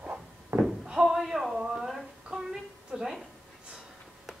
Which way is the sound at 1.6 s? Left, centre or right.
Centre.